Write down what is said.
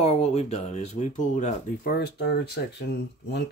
What we've done is we pulled out the first, third section, 1.